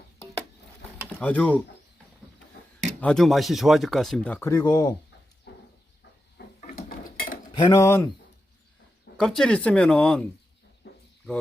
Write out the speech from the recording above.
아주 아주 맛이 좋아질 것 같습니다. 그리고 배는 껍질 있으면은.